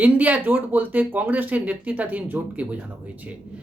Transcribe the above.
India জোট বলতে কংগ্রেসের নেতৃত্বাধীন জোটকে বোঝানো হয়েছে।